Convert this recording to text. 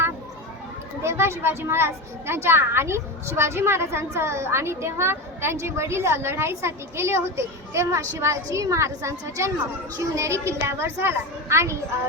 तेव्हा शिवाजी महाराज त्यांच्या आणि शिवाजी महाराजांचं आणि तेव्हा त्यांचे वडील लढाईसाठी गेले होते. तेव्हा शिवाजी महाराजांचा जन्म शिवनेरी किल्ल्यावर झाला आणि.